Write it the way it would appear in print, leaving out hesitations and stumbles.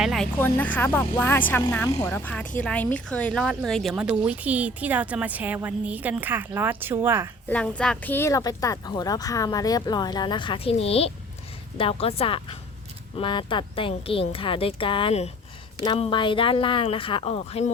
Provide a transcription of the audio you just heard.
หลายๆคนนะคะบอกว่าชำน้ำโหระพาทีไรไม่เคยรอดเลย เดี๋ยวมาดูวิธีที่เราจะมาแชร์วันนี้กันค่ะ รอดชัวร์หลังจากที่เราไปตัดโหระพามาเรียบร้อยแล้วนะคะ ทีนี้ เราก็จะ มาตัดแต่งกิ่งค่ะ โดยการนำใบด้านล่างนะคะ ออกให้หมด